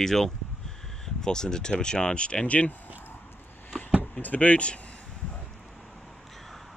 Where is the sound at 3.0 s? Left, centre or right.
Left.